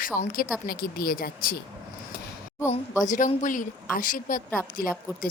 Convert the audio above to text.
সংকেত আপনাকে দিয়ে যাচ্ছে এবং বজরংবলীর আশীর্বাদ প্রাপ্তি লাভ করতে।